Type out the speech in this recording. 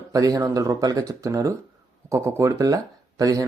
1500 రూపాయలుగా చెప్తున్నారు. ఒక్కొక్క కోడిపిల్ల 15.